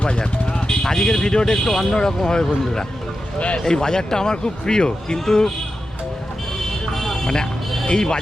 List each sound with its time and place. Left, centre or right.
0.0 s speech: left
6.6 s vehicle: centre
7.9 s speech: centre